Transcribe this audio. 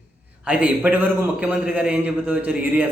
అయితే ఇప్పటి వరకు ముఖ్యమంత్రి గారు ఏం చెబుతూ వచ్చారు? యూరియా